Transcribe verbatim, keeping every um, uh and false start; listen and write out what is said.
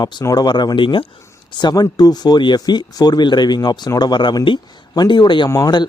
ஆப்ஷனோட வர்ற வண்டிங்க. Seven two four F E four wheel driving ஆப்ஷனோட வர்ற வண்டி. வண்டியுடைய மாடல்.